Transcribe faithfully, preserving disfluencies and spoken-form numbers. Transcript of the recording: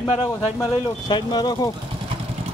સાઈડમાં રાખો, સાઈડમાં લઈ લો, સાઈડમાં રાખો.